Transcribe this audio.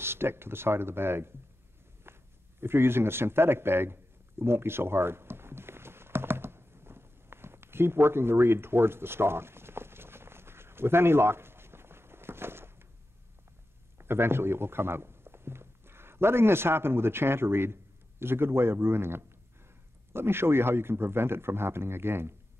Stick to the side of the bag. If you're using a synthetic bag, it won't be so hard. Keep working the reed towards the stalk. With any luck, eventually it will come out. Letting this happen with a chanter reed is a good way of ruining it. Let me show you how you can prevent it from happening again.